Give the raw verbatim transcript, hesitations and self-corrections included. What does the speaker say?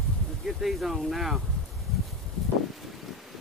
Let's get these on now.